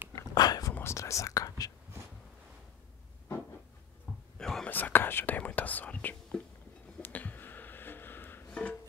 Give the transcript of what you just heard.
Ah, eu vou mostrar essa caixa. Eu amo essa caixa, eu dei muita sorte.